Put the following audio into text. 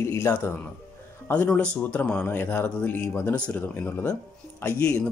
ഇല്ലാത്തതെന്ന്. അതിനുള്ള സൂത്രമാണ് യഥാർത്ഥത്തിൽ ഈ വദനസുരതം എന്നുള്ളത്. അയ്യേ എന്ന്.